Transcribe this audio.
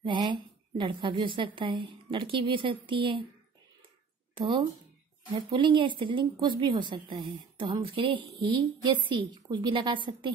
वह लड़का भी हो सकता है, लड़की भी हो सकती है, तो वह पुल्लिंग या स्त्रीलिंग कुछ भी हो सकता है। तो हम उसके लिए ही या सी कुछ भी लगा सकते।